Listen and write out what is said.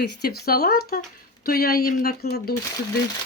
Листів салата, то я їм накладу сюди.